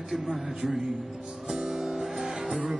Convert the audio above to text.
In my dreams.